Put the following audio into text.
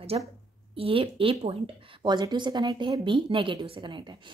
जब ये ए point positive से कनेक्ट है, बी नेगेटिव से कनेक्ट है।